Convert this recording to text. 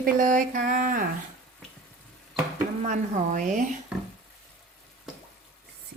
ไปเลยค่ะ น้ำมันหอย